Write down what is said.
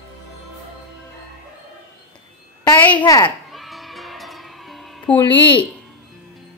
Tiger, Puli.